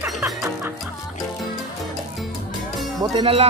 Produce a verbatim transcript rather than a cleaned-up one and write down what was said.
Buti na lang.